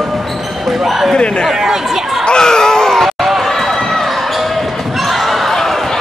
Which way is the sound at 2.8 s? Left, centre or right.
Centre.